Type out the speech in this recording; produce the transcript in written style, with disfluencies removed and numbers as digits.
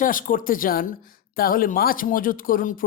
চাষ করতে চান, তাহলে মাছ মজুত করুন।